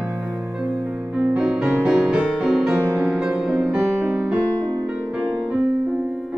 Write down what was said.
(no speech)